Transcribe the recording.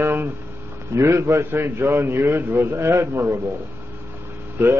Used by St. John Eudes was admirable. The